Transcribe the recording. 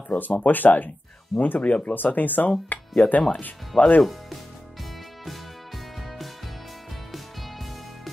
Próxima postagem. Muito obrigado pela sua atenção e até mais. Valeu!